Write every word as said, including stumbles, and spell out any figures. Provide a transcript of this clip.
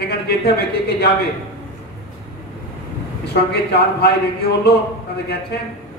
সেখানে যেতে হবে, কে কে যাবে? সঙ্গে চার ভাই রেডি হলো, তাহলে গেছেন।